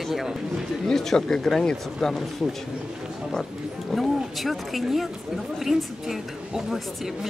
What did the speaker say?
Есть четкая граница в данном случае? Ну, четкой нет, но в принципе области